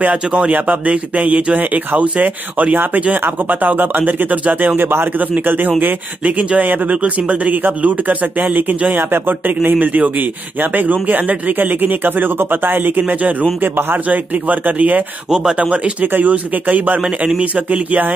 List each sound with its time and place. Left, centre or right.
0.1 s speech: right
15.3 s speech: centre
16.1 s a man's voice: right